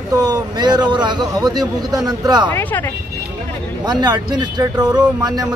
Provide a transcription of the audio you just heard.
Mayor ಅವರ ಅವಧಿ ಮುಗಿದ ನಂತರ ಮಾನ್ಯ ಅಡ್ಮಿನಿಸ್ಟ್ರೇಟರ್ ಅವರು ಮಾನ್ಯ.